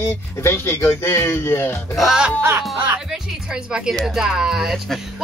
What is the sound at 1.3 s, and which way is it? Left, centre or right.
Speech, left.